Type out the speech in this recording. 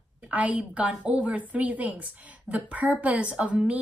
I've gone over three things. The purpose of me